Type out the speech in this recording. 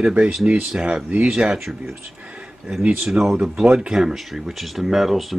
Database needs to have these attributes. It needs to know the blood chemistry, which is the metals, the